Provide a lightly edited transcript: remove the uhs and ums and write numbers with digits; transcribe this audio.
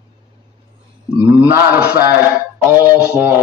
Not a fact, all false.